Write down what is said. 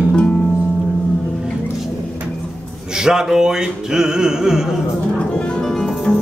Já noite.